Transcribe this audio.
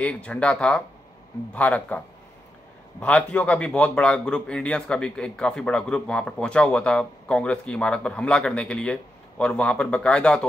एक झंडा था भारत का। भारतीयों का भी बहुत बड़ा ग्रुप, इंडियंस का भी एक काफ़ी बड़ा ग्रुप वहाँ पर पहुँचा हुआ था कांग्रेस की इमारत पर हमला करने के लिए और वहाँ पर बाकायदा तौर।